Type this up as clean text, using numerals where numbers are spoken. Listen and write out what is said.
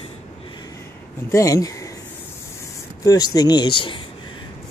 And then, first thing is,